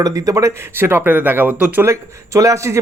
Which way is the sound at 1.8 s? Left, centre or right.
Right.